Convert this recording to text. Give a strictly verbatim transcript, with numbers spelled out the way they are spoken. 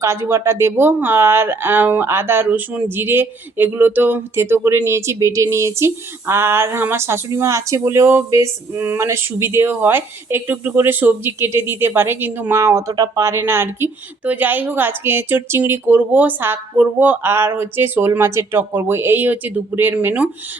কাজু বাটা দেবো, আর আদা রসুন জিরে এগুলো তো থেতো করে নিয়েছি, বেটে নিয়েছি। আর আমার শাশুড়ি মা আছে বলেও বেশ মানে সুবিধেও হয়, একটু একটু করে সবজি কেটে দিতে পারে, কিন্তু মা অতটা পারে না আর কি। তো যাই হোক, আজকে এঁচোড় চিংড়ি করব, শাক করব, আর হচ্ছে শোল মাছের টক করব। এই হচ্ছে দুপুরের মেনু।